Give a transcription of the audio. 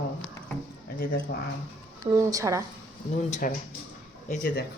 এই যে দেখো আম, নুন ছাড়া। নুন ছাড়া। এই যে দেখো।